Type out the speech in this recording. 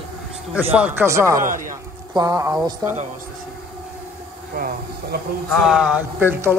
Studia E fa il casaro. Qua a Aosta? Ad Aosta, sì. Qua, la produzione. Ah, il pentolone.